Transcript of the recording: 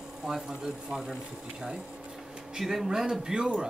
500, 550k. She then ran a bureau.